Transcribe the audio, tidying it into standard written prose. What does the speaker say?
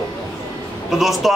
तो दोस्तों।